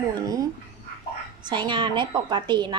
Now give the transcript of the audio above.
มุน ใช้งานได้ปกตินะ